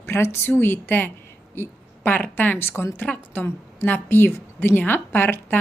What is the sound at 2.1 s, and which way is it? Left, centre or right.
A woman's voice, left.